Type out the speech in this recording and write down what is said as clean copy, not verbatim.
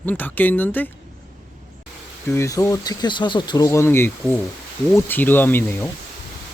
문 닫혀 있는데? 여기서 티켓 사서 들어가는 게 있고 5디르함이네요.